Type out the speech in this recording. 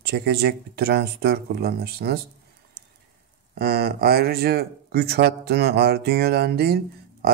Çekecek bir transistör kullanırsınız. Ayrıca güç hattını Arduino'dan değil,